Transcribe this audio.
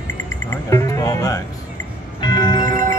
I got a 12X.